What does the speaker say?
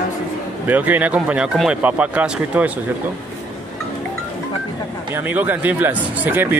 Veo que viene acompañado como de papa casco y todo eso, ¿cierto? Mi amigo Cantinflas, ¿usted qué pidió?